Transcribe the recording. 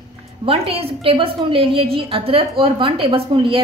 1 table spoon ले लिया जी अदरक और 1 टेबल स्पून लिया।